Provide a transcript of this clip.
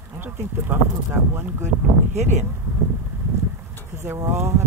I don't think the buffalo got one good hit in because they were all on the